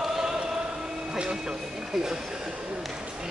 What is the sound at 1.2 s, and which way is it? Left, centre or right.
Speech, centre.